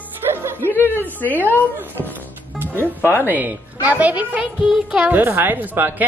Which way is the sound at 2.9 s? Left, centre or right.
Left.